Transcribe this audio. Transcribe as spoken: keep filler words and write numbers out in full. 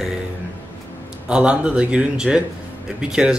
Alanda da girince bir kere.